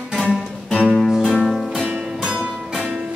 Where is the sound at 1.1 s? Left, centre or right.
Centre.